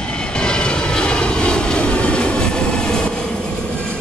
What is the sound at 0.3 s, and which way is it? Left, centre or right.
Vehicle, centre.